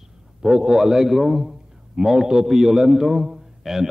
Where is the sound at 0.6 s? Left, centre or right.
Centre.